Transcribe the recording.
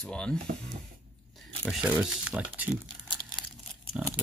One. Wish there was like two.